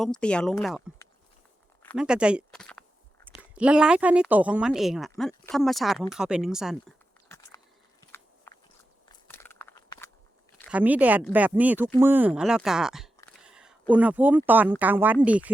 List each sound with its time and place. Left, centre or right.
0.0 s speech: centre
1.8 s speech: centre
9.0 s a sound: centre
10.6 s speech: centre